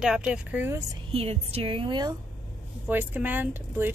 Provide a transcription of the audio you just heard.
Adaptive cruise, heated steering wheel, voice command, Bluetooth.